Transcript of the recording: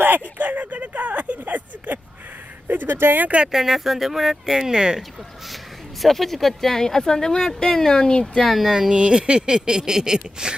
い、この子かわいらしく。藤子ちゃんよかったね、遊んでもらってんねん。そう、藤子ちゃん遊んでもらってんねん、お兄ちゃん何。